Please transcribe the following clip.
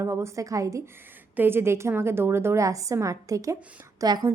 অবস্থায় খাইয়ে দিই। তো এই যে দেখে আমাকে দৌড়ে দৌড়ে আসছে মাঠ থেকে। তো এখন।